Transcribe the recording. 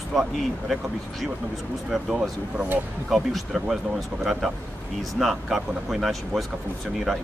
I rekao bih životnog iskustva, jer dolazi upravo kao bivši dragovoljac Domovinskog rata i zna kako, na koji način vojska funkcionira.